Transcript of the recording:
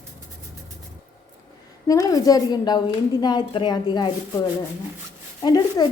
നിങ്ങൾ വിചാരിക്കുന്നുണ്ടാവും എന്തിനാ ഇത്രയധികം അരിപ്പകൾ എന്ന്. എന്റെ അടുത്ത്.